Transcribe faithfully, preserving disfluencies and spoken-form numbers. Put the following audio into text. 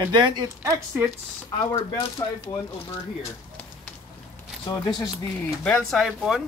And then it exits our bell siphon over here. So this is the bell siphon.